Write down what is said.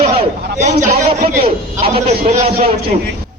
এই জায়গা থেকে আমাদের সরে আসা উচিত।